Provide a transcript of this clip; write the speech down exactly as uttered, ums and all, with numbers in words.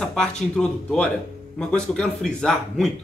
Parte introdutória, uma coisa que eu quero frisar muito.